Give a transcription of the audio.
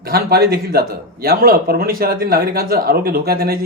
घाण पाणी देखील जातं. यामुळं परभणी शहरातील नागरिकांचं आरोग्य धोक्यात येण्याची.